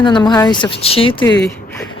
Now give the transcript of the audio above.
Намагаюся вчити.